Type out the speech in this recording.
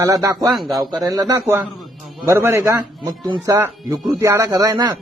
मला दाखवा, गावकऱ्यांना दाखवा, बरोबर आहे का? मग तुमचा कृती आराखडा आहे ना.